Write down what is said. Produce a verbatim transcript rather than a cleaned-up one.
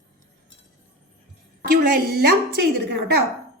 ബാക്കിയുള്ള എല്ലാം ചെയ്തെടുക്കണം കേട്ടോ.